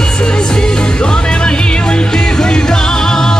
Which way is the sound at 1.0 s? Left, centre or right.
Left.